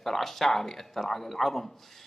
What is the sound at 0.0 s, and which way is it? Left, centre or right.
A man's voice, centre.